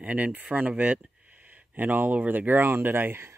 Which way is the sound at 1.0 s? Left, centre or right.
Right.